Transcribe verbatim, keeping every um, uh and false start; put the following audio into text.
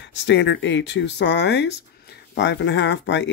Standard A two size, five and a half by